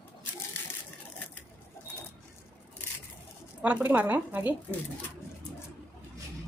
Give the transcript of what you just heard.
உனக்கு பிடிக்குமா மேகி?